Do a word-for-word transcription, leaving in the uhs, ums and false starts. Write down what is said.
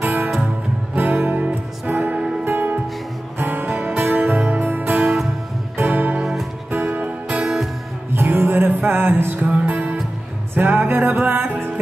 You got a fast car, I got a blind.